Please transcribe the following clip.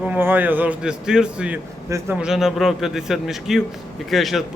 Допомагає завжди з тирсою. Десь там вже набрав 50 мішків, яке я зараз.